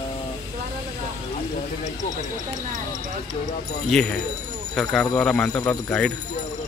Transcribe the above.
ये है सरकार द्वारा मान्यता प्राप्त गाइड।